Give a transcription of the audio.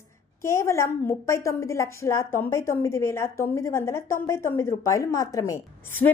కేవలం 39,99,999 రూపాయలు మాత్రమే.